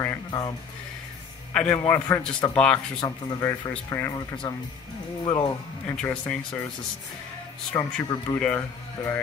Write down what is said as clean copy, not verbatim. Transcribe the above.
Print. I didn't want to print just a box or something the very first print. I wanted to print something a little interesting, so it was this Stormtrooper Buddha that I